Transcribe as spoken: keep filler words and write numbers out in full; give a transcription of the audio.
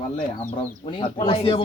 পারলে আমরাও উনি পলাই।